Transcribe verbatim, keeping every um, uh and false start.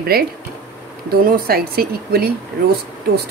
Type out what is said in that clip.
Bread दोनों side से equally roast toast.